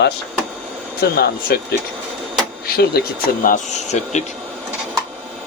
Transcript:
Tırnağını söktük. Şuradaki tırnağı söktük.